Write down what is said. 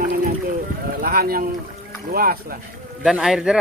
Namanya itu lahan yang luas lah. Dan air deras.